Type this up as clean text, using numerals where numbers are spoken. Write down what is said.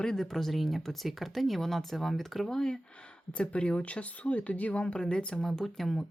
Прийде прозріння по цій картині, вона це вам відкриває, це період часу, і тоді вам прийдеться в майбутньому.